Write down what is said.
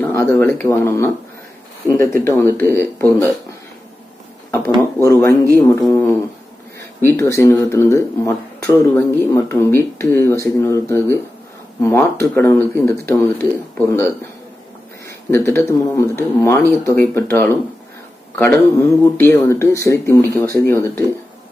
அதை விலைக்கு வாங்கினோம்னா இந்த திட்டம் வந்துட்டு பொருந்தாது. அப்புறம் ஒரு வங்கி மற்றும் வீட்டு வசதி நிறுவனத்திலிருந்து மற்றொரு வங்கி மற்றும் வீட்டு வசதி நிறுவனத்துக்கு மாற்று கடன்களுக்கு இந்த திட்டம் வந்துட்டு பொருந்தாது. இந்த திட்டத்தின் மூலம் வந்துட்டு மானியத் தொகை பெற்றாலும் கடன் முன்கூட்டியே வந்துட்டு செலுத்தி முடிக்கும் வசதியை வந்துட்டு.